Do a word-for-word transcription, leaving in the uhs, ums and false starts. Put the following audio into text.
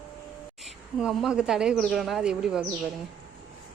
உங்கள் அம்மாவுக்கு தடவி கொடுக்குறோன்னா அது எப்படி பார்க்குது பாருங்க.